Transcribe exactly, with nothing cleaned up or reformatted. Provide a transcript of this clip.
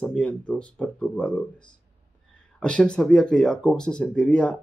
Pensamientos perturbadores. Hashem sabía que Jacob se sentiría.